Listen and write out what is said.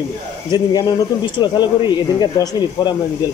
যেদিনকে আমরা নতুন বীজতলা চালু করি এদিনকে 10 মিনিট পরে আমরা নিডেল।